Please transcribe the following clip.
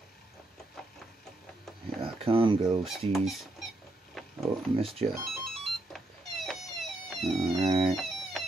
Here I come, ghosties. Oh, I missed you. Alright.